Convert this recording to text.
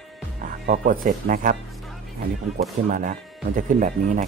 พอกดเสร็จนะครับ อันนี้ผมกดขึ้นมาแล้ว มันจะขึ้นแบบนี้นะ